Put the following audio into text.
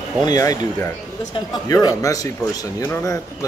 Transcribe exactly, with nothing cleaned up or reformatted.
Only I do that. Because I'm You're a messy person, you know that?